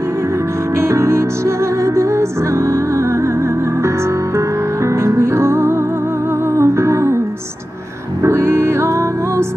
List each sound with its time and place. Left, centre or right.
0.7 s music: right
4.8 s music: right
8.2 s music: right